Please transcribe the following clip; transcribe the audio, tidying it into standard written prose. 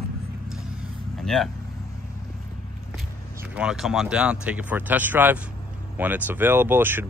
And yeah, so if you want to come on down, take it for a test drive. When it's available, it should